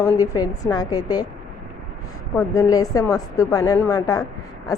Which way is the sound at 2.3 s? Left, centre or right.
Centre.